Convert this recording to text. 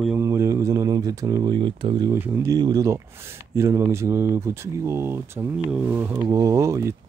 약물에 의존하는 패턴을 보이고 있다. 그리고 현지 의료도 이런 방식을 부추기고 장려하고 있다.